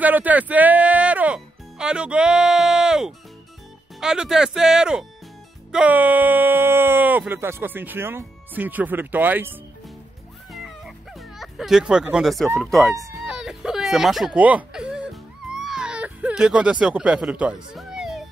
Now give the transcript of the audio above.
Era o terceiro! Olha o gol! Olha o terceiro! Gol! O Felipe Toys ficou sentindo. Sentiu o Felipe Toys. O que foi que aconteceu, Felipe Toys? Você machucou? O que aconteceu com o pé, Felipe Toys?